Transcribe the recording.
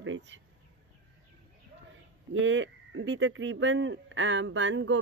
ये भी तकरीबन बंद।